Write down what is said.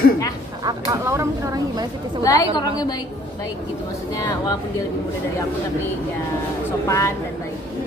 Ya. Laura mungkin orangnya gimana sih? Baik, orangnya baik, baik gitu. Maksudnya walaupun dia lebih muda dari aku, tapi ya sopan dan baik.